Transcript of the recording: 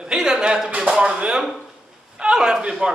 If he doesn't have to be a part of them, I don't have to be a part